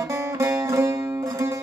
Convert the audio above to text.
(no speech)